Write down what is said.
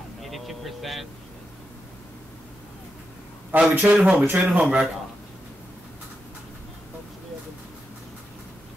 82%. Alright, we traded home. We traded home, Rec.